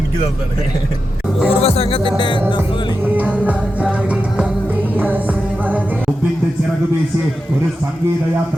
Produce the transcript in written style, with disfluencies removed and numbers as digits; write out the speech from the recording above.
പൂർവ്വ സംഘത്തിന്റെ ദഫ്കളി. ചിറക് വീശി ഒരു സംഗീതയാത്ര.